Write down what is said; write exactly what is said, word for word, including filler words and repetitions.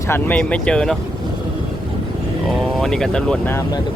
ชันไม่ไม่เจอเนาะ อ๋อ นี่ก็ตำรวจน้ำนะทุก